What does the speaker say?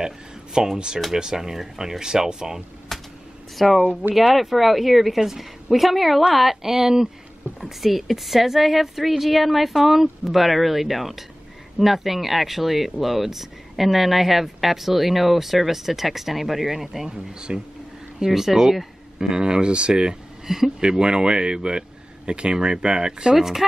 Phone service on your cell phone. So we got it for out here because we come here a lot, and let's see, it says I have 3G on my phone, but I really don't. Nothing actually loads. And then I have absolutely no service to text anybody or anything. Let me see. Here says you. I was just say it went away, but it came right back. So it's